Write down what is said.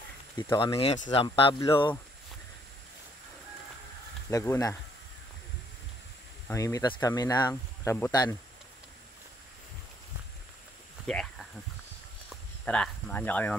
Dito kami ngayon sa San Pablo, Laguna. Mamimitas kami ng rambutan. Yeah. Tara, samahan nyo kami.